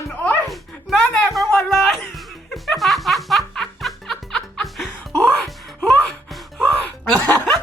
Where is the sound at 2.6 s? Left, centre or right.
Centre.